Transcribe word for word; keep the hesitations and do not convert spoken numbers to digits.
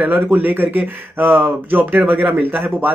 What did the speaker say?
Trailer को लेकर के जो अपडेट वगैरह मिलता है वो बाद।